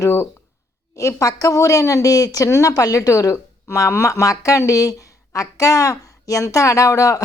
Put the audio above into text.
ఈ పక్క ఊరేనండి, చిన్న పల్లెటూరు. మా అక్క అండి. అక్క ఎంత హడావుడో.